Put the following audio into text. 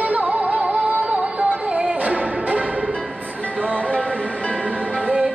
のもとで集う。